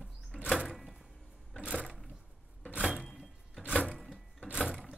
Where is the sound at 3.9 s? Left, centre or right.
Centre.